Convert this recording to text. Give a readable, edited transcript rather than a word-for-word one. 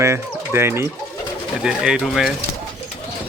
দেয়নি। এই যে এই রুমে।